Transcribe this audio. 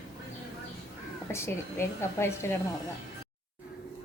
അപ്പം ശരി, വേഗം കപ്പ കഴിച്ചിട്ട് കിടന്നുറങ്ങാം.